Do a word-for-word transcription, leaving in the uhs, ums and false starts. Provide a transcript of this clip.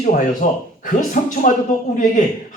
치료하여서 그 상처마저도 우리에게.